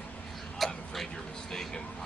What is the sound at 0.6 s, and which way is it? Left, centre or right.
Tick-tock, centre.